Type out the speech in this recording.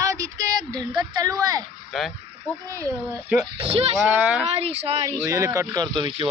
तितके एक ढणकत चालू आहे. काय? कोकणी. Shiva, sorry sorry. याले कट करतो मी शिवा.